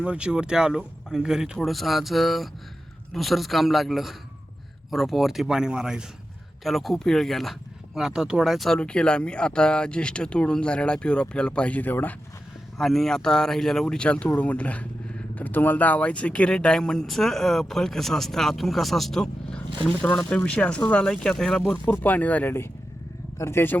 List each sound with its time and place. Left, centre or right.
0.0 s speech: centre
8.8 s speech: centre
12.8 s speech: centre
21.8 s speech: left